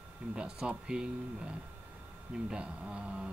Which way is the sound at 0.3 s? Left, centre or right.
Centre.